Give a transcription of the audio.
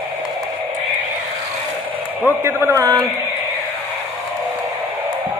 Oke teman-teman.